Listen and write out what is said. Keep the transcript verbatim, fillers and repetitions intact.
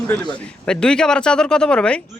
Delivery. ভাই, দুই কাবার চাদর কত পড়ে ভাই? দুই।